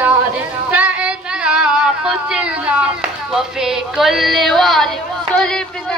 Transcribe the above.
فإنا قتلنا وفي كل وادي سلبنا.